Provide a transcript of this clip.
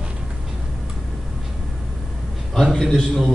Unconditional.